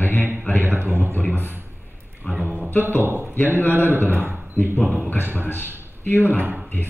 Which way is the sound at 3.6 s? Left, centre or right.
Left.